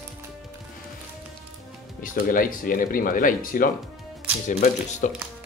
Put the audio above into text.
Visto che la X viene prima della Y, mi sembra giusto.